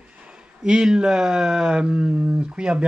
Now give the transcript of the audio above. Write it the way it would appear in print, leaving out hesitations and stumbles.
Qui abbiamo.